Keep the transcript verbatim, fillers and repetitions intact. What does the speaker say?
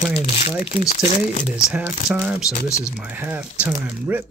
Playing the Vikings today. It is halftime, so this is my halftime rip.